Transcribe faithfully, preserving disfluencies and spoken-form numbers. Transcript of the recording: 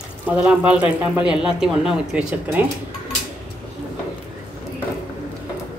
முதலாம் பால், ரெண்டாம் பால் எல்லாத்தையும் ஒன்றா ஊற்றி வச்சுருக்கிறேன்.